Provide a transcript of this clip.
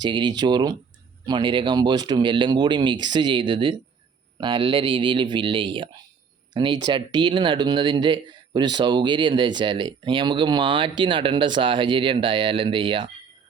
ചകിരിച്ചോറും മണ്ണിര കമ്പോസ്റ്റും എല്ലാം കൂടി മിക്സ് ചെയ്തത് നല്ല രീതിയിൽ ഫില്ല് ചെയ്യുക. അങ്ങനെ ഈ ചട്ടിയിൽ നടുന്നതിന്റെ ഒരു സൗകര്യം എന്താ വെച്ചാൽ, നമുക്ക് മാറ്റി നടേണ്ട സാഹചര്യം ഉണ്ടായാൽ എന്ത് ചെയ്യുക?